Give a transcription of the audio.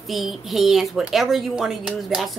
Feet, hands, whatever you want to use Vaseline.